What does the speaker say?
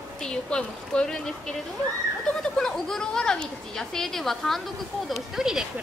っていう声も聞こえるんですけれども、もともとこのオグロワラビーたち野生では単独行動、一人で暮